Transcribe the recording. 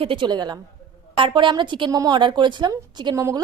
খেতে চলে গেলাম। তারপরে আমরা চিকেন মোমো অর্ডার করেছিলাম, চিকেন মোমোগুলো।